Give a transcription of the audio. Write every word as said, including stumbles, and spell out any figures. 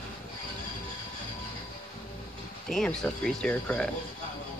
Damn, stuff freeze aircraft.